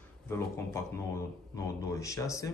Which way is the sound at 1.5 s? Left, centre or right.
Centre.